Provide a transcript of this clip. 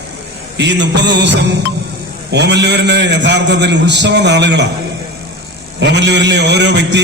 ഈ 30 ദിവസം ഓമല്ലൂരിന് യഥാർത്ഥത്തിൽ ഉത്സവ നാളുകളാണ്. ഓമല്ലൂരിലെ ഓരോ വ്യക്തി